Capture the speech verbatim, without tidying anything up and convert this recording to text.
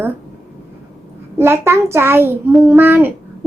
และตั้งใจมุ่งมั่น